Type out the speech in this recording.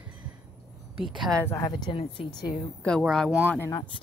because I have a tendency to go where I want and not